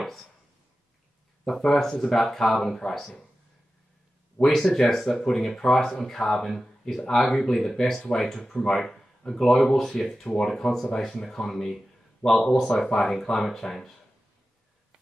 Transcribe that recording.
The first is about carbon pricing. We suggest that putting a price on carbon is arguably the best way to promote a global shift toward a conservation economy while also fighting climate change.